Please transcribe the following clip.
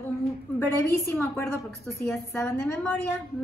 Un brevísimo acuerdo, porque estos sí ya se saben de memoria.